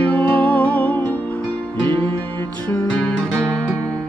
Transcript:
よいつも。